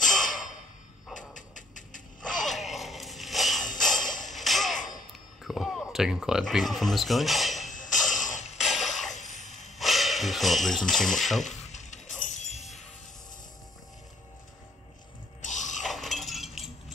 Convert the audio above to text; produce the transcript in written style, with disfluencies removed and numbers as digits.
Cool. Taking quite a beating from this guy. He's not losing too much health.